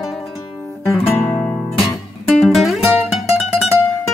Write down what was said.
(no speech)